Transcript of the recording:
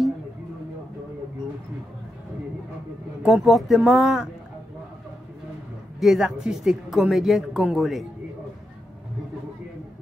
Comportement des artistes et comédiens congolais.